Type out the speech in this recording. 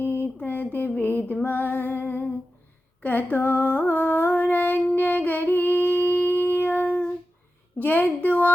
তদ্বিদ্ম কতোরণ্যগরীয়।